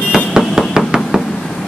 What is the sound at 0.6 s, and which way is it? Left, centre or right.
Knock, centre.